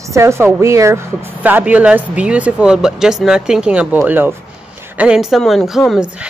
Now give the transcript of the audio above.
Self-aware, fabulous, beautiful, but just not thinking about love. And then someone comes.